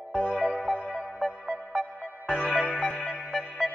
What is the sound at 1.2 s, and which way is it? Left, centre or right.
Music, centre.